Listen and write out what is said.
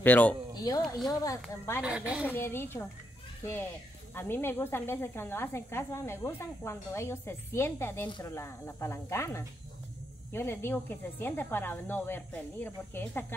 Pero Y yo varias veces le he dicho que a mí me gustan veces cuando hacen caso, me gustan cuando ellos se sienten adentro la palangana. Yo les digo que se siente para no ver peligro, porque esta